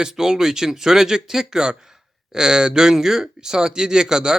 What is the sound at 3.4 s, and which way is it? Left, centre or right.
Speech, right.